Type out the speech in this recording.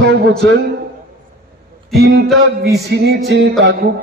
Bo chwng tinta VC ni chini takhuk.